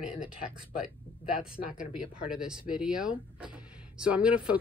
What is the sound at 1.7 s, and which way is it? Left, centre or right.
Speech, centre.